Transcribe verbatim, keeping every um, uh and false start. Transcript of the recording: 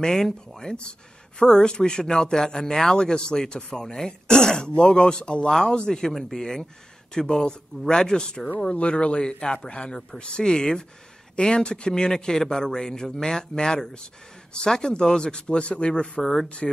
Main points. First, we should note that analogously to phone, logos allows the human being to both register, or literally apprehend or perceive, and to communicate about a range of ma- matters. Second, those explicitly referred to